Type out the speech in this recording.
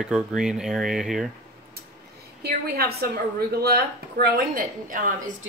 Microgreen area here. Here we have some arugula growing that is